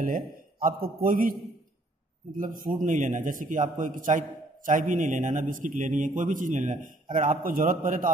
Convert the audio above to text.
पहले आपको कोई भी मतलब फूड नहीं लेना है, जैसे कि आपको एक चाय भी नहीं लेना है, ना बिस्किट लेनी है, कोई भी चीज़ नहीं लेना है। अगर आपको ज़रूरत पड़े तो।